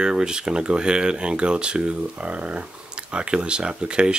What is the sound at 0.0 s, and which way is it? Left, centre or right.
Speech, centre.